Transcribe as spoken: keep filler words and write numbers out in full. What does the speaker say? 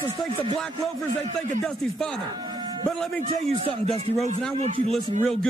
Thinks of black loafers, they think of Dusty's father. But let me tell you something, Dusty Rhodes, and I want you to listen real good.